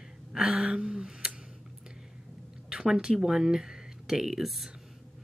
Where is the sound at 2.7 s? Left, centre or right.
Centre.